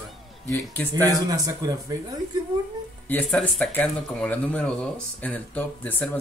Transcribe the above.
Y que está, Es una Sakura Face. Ay, qué bonito. Y está destacando como la número 2 en el top de selvas.